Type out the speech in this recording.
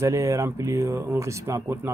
Allez remplir un récipient contenant.